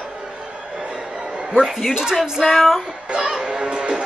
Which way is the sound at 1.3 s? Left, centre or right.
Centre.